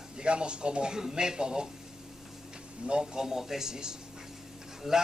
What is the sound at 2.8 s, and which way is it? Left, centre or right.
Speech, right.